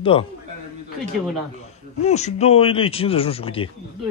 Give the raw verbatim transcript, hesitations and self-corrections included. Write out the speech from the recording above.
Da. Cât e una? Nu știu, doi lei cincizeci, nu știu cât e.